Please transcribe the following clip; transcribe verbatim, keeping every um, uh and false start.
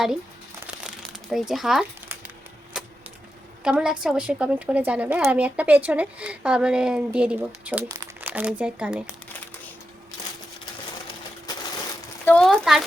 তো এই যে হার, কেমন লাগছে অবশ্যই কমেন্ট করে জানাবে। আর আমি একটা পেছনে মানে দিয়ে দিব ছবি। আর এই যে কানে। তো তার।